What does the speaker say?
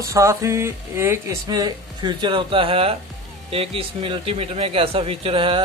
साथ ही एक इसमें फीचर होता है, एक इस मल्टीमीटर में एक ऐसा फीचर है।